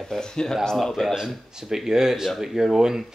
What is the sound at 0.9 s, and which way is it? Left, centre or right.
Speech, centre.